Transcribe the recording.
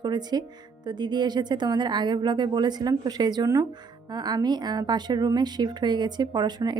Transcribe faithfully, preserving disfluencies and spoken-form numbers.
করেছি। তো দিদি এসেছে, তোমাদের আগের ব্লগে বলেছিলাম, তো সেই জন্য আমি পাশের রুমে শিফট হয়ে গেছি পড়াশোনা।